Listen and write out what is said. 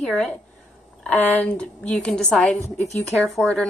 Hear it, and you can decide if you care for it or